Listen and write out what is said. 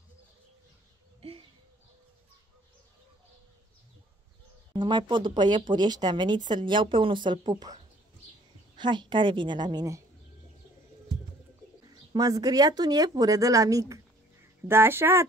Nu mai pot după iepuri ăștia, am venit să-l iau pe unul să-l pup. Hai, care vine la mine? M-a zgâriat un iepure de la mic. Da, așa.